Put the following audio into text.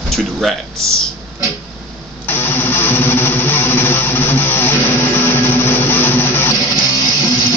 To the rats.